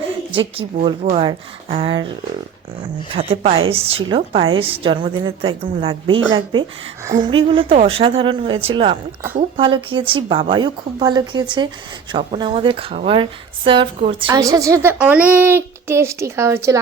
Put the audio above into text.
যে কি বলবো আর। আর সাথে পায়েস ছিল, পায়েস জন্মদিনে তো একদম লাগবেই লাগবে। কুমড়িগুলো তো অসাধারণ হয়েছিল, আমি খুব ভালো খেয়েছি, বাবাইও খুব ভালো খেয়েছে। স্বপন আমাদের খাবার সার্ভ করছিল। আর সাথে সাথে অনেক টেস্টি খাবার ছিল।